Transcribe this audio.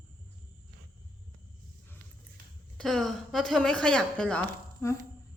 เธอ แล้วเธอไม่ขยับเลยเหรอหึ